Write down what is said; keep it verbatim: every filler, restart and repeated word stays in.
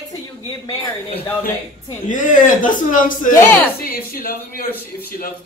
Till you get married and donate ten. Yeah, that's what I'm saying. Yeah. See if she loves me or she, if she loves.